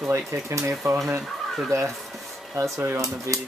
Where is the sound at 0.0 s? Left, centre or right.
Right.